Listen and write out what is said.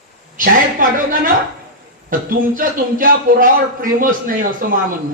शाळेत पाठवता ना, तर तुमचं तुमच्या पोरावर प्रेमच नाही असं मा म्हणणं.